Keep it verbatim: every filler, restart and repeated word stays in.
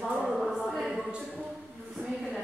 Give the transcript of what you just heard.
Hvala vam na ovakvom dočeku. Smijete.